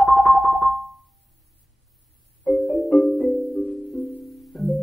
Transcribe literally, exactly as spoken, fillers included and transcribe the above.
(no speech)